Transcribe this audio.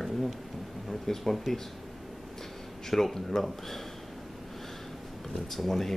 There we go. Everything's one piece. Should open it up, but it's a one-handed.